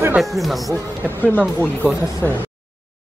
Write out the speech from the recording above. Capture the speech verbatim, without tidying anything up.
애플망고? 애플망고 이거 샀어요.